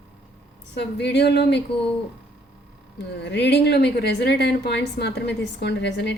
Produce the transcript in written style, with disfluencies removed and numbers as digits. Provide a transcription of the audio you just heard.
So వీడియోలో మీకు రీడింగ్లో మీకు రెజొనేట్ అయిన పాయింట్స్ మాత్రమే తీసుకోండి. రెజొనేట్